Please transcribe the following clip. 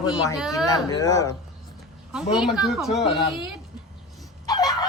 เพิ่นบ่ให้กินนั่นเด้อ ของพีทก็ของพีท